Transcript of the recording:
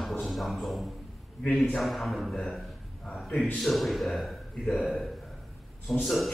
过程当中，愿意将他们的对于社会的一个从社。